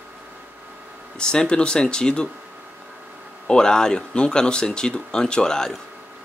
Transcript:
E sempre no sentido horário, nunca no sentido anti-horário.